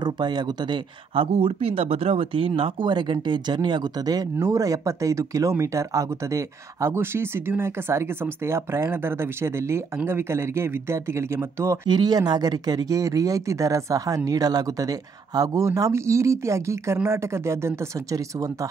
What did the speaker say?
ರೂಪಾಯಿ ಆಗುತ್ತದೆ. ಹಾಗೂ ಉಡುಪಿಯಿಂದ ಭದ್ರಾವತಿ 4.5 ಗಂಟೆ ಜರ್ನಿ ಆಗುತ್ತದೆ, 175 ಕಿಲೋಮೀಟರ್ ಆಗುತ್ತದೆ. ಹಾಗೂ ಶ್ರೀ ಸಿದ್ಧಿವಿನಾಯಕ ಸಾರಿಗೆ ಸಂಸ್ಥೆಯ ಪ್ರಯಾಣ ದರದ ವಿಷಯದಲ್ಲಿ ಅಂಗವಿಕಲರಿಗೆ, ವಿದ್ಯಾರ್ಥಿಗಳಿಗೆ ಮತ್ತು ಹಿರಿಯ ನಾಗರಿಕರಿಗೆ ರಿಯಾಯಿತಿ ದರ ಸಹ ನೀಡಲಾಗುತ್ತದೆ. ಹಾಗೂ ನಾವು ಈ ರೀತಿಯಾಗಿ ಕರ್ನಾಟಕದಾದ್ಯಂತ ಸಂಚರಿಸುವಂತಹ.